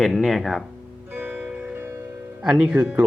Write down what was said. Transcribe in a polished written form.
เห็นเนี่ยครับ อันนี้คือก